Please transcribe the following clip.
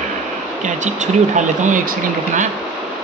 कैंची छुरी उठा लेता हूँ, एक सेकंड रुकना है।